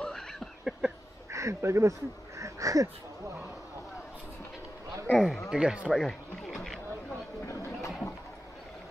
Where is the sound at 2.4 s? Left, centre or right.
Right.